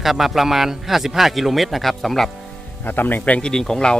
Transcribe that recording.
ครับมาประมาณ 55 กิโลเมตรนะครับสำหรับ ตำแหน่งแปลงที่ดินของเรา